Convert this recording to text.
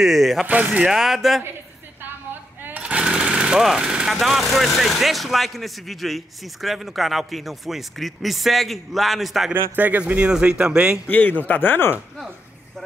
Rapaziada. Ó, dá uma força aí, deixa o like nesse vídeo aí, se inscreve no canal quem não for inscrito, me segue lá no Instagram, segue as meninas aí também. E aí, não tá dando? Não.